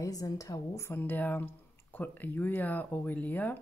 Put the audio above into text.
Eisen Tarot von der Julia Aurelia.